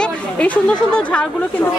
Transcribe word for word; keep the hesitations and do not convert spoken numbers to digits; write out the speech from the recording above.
এই সুন্দর সুন্দর ঝাড়গুলো কিন্তু।